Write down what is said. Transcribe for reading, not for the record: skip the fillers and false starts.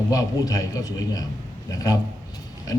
ว่าผู้ไทยก็สวยงามนะครับ